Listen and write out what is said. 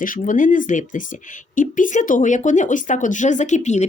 Щоб вони не злиплися. І після того, як вони ось так от вже закипіли,